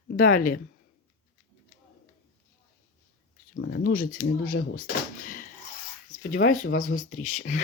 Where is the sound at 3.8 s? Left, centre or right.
Left.